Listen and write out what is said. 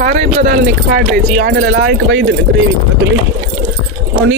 ತಾರೈ ಪ್ರಧಾನ ನೆಕ್ ಪಾಡ್ರೇಜಿ ಆಂಡಲ ಲಾಯ್ಕ್ ಬೈದುಂಡು ಗ್ರೇವಿ ಪೂರ ತುಲಿ. ಅವು.